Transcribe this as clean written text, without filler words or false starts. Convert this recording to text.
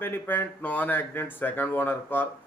Company paint, non accident, second owner car.